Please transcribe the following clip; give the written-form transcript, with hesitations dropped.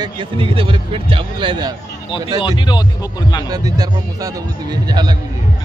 କେତନି କେତେ ବୋଲେ ପେଟ୍ ଚାବୁଥିଲା ଏଟା। ଅତିରୁ ଅତି ଭୋକ କରୁଥିଲା। ଦୁଇ ଚାରି ପଟ ମୂଷା ଦୌଡ଼ୁଥିବେ ଯାହା ଲାଗୁଛି।